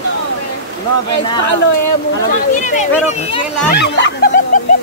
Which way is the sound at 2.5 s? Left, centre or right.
Left.